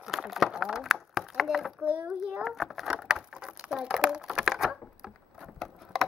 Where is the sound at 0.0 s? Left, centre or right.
Centre.